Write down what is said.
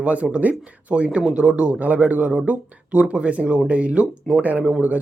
ఇవ్వాల్సి ఉంటుంది. సో ఇంటి ముందు రోడ్డు 40 అడుగుల రోడ్డు, తూర్పు ఫేసింగ్లో ఉండే ఇల్లు, 183 గజాలు.